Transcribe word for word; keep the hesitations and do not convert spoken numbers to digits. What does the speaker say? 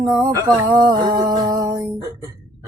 পাই।